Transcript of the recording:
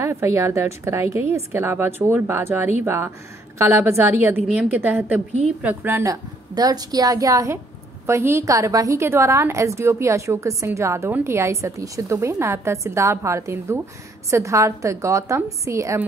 FIR दर्ज कराई गई। इसके अलावा चोर बाजारी व कालाबाजारी अधिनियम के तहत भी प्रकरण दर्ज किया गया है। वहीं कार्यवाही के दौरान SDOP Ashok Singh Jadon, TI Satish Dubey, नायब तहसीलदार भारतेंदु सिद्धार्थ गौतम, CM।